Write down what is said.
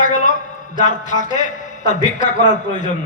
গেল, যার থাকে তার ভিক্ষা করার প্রয়োজন।